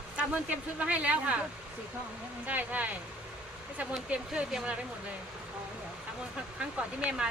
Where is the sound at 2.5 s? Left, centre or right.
Right.